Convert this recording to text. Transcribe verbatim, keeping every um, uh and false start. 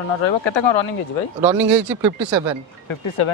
Owner ରହିବ। କେତେ କ'ଣ ରନିଂ ହେଇଛି ଭାଇ? ରନିଂ ହେଇଛି fifty seven. Fifty seven.